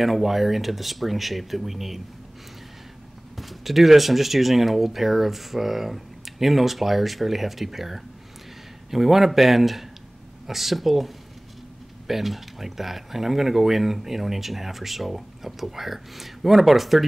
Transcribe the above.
Wire into the spring shape that we need. To do this, I'm just using an old pair of needlenose pliers, fairly hefty pair. And we want to bend a simple bend like that. And I'm going to go in, you know, an inch and a half or so up the wire. We want about a 30